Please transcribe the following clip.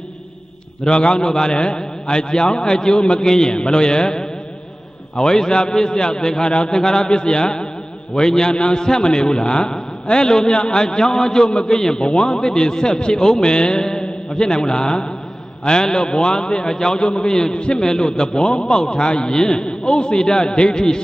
တော်ကောင်းတို့ပါလေ အကြောင်းအကျိုးမကင်းရင်ဘလို့ရဲ့ အဝိဇ္ဇာပစ္စယသင်္ခါရ သင်္ခါရပစ္စယဝိညာဏ ဆက်မနေဘူးလား။ အဲ့လိုများ အကြောင်းအကျိုးမကင်းရင် ဘဝသစ်တွေဆက်ဖြစ်အောင်မယ် မဖြစ်နိုင်ဘူးလား။ အဲလိုဘဝသစ်အကြောင်းအကျိုးမကင်းရင်ဖြစ်မယ်လို့သဘောပေါက်ထားရင် ဥစ္စေတဒိဋ္ဌိ။